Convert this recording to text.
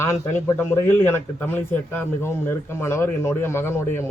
நான் தனிப்பட்ட முறையில் எனக்கு தமிழிசை அக்கா மிகவும் நெருக்கமானவர். என்னுடைய மகனுடைய